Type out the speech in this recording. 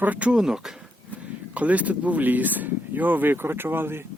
Корчунок. Колись тут був ліс, його викорчували.